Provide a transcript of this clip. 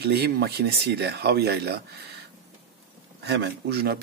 Lehim makinesiyle, havyayla hemen ucuna.